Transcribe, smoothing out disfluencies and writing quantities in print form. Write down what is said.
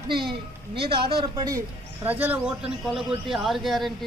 మీద ఆధారపడి ప్రజల ఓట్లను కొల్లగొట్టి 6 గ్యారంటీ.